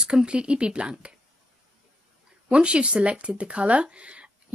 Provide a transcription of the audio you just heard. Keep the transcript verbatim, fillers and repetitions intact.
Completely be blank. Once you've selected the colour,